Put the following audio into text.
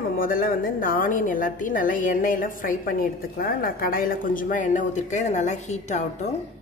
நம்ம முதல்ல வந்து இந்த ஆனியன் எல்லாத்தையும் நல்லா எண்ணெயில் ஃப்ரை பண்ணி எடுத்துக்கலாம். நான் கடாயில் கொஞ்சமாக எண்ணெய் ஊற்றிருக்கேன். இது நல்லா ஹீட் ஆகட்டும்.